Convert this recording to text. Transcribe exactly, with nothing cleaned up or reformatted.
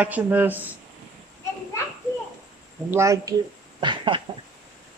Watching this. And like it. And like it.